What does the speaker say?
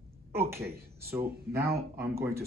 Okay, so now I'm going to